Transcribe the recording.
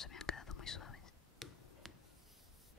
Se me han quedado muy suaves.